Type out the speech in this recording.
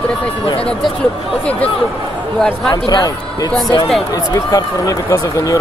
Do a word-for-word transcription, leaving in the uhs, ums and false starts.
To the festival. And then just look. Okay, just look. You are smart enough I'm trying. to understand. It's, Um, it's a bit hard for me because of the new.